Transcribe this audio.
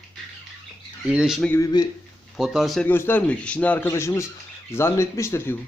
İyileşme gibi bir potansiyel göstermiyor ki. Şimdi arkadaşımız zannetmiştir ki.